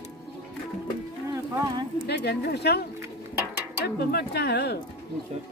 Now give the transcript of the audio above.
Đây dành cho sống. Cái bữa mà cha hả?